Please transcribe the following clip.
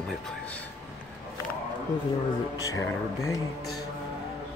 Please. Look at all the Chaturbate.